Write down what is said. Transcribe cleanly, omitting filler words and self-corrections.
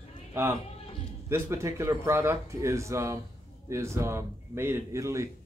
This particular product is made in Italy.